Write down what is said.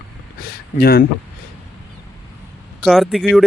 ഞാൻ കാർത്തികയുടെ.